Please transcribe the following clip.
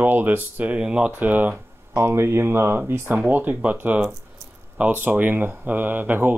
Oldest, not only in Eastern Baltic, but also in the whole.